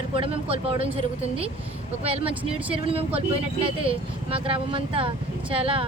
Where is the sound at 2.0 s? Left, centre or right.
Right.